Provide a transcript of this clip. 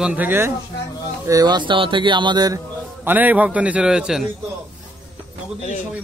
থেকে এই watch tower থেকে আমাদের অনেক ভক্ত নিচে রয়েছেন।